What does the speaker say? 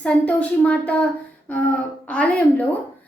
సంతోషి మాత ఆలయంలో.